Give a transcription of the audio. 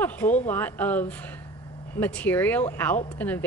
A whole lot of material out and